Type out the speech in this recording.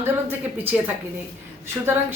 আন্দোলন থেকে পিছিয়ে থাকিনি। সুতরাং।